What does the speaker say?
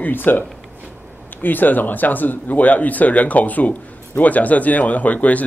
预测，预测什么？像是如果要预测人口数，如果假设今天我们的回归是。